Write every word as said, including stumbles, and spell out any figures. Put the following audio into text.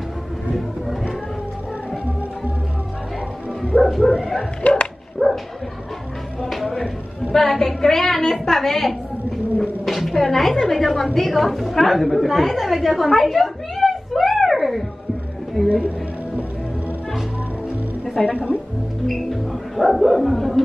Para que crean esta vez. Pero nadie se metió contigo. Nadie se metió. Nadie se metió contigo. I just beat, I swear. Are you ready? Is Aida coming?